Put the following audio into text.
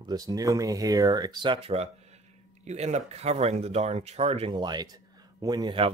this NewMe here, etc., you end up covering the darn charging light when you have